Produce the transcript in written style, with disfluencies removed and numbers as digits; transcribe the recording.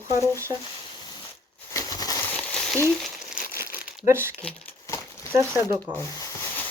Хороше. І вершки. Це все до кави.